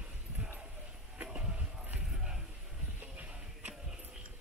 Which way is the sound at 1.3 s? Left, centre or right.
Right.